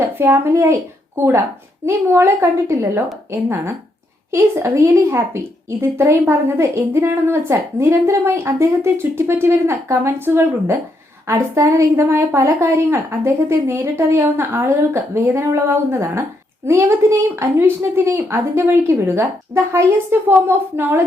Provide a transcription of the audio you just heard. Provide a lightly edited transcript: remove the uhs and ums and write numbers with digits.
ഫാമിലിയായി കൂടാം, നീ മോളെ കണ്ടിട്ടില്ലല്ലോ എന്നാണ്. He's really happy. ഇത് ഇത്രയും പറഞ്ഞത് എന്തിനാണെന്ന് വെച്ചാൽ നിരന്തരമായി അദ്ദേഹത്തെ ചുറ്റിപ്പറ്റി വരുന്ന കമന്റ്സുകൾ കൊണ്ട് അടിസ്ഥാനരഹിതമായ പല കാര്യങ്ങൾ അദ്ദേഹത്തെ നേരിട്ടറിയാവുന്ന ആളുകൾക്ക് വേദന ഉളവാകുന്നതാണ്. നിയമത്തിനെയും അന്വേഷണത്തിനെയും അതിന്റെ വഴിക്ക് വിടുക. The highest form of knowledge.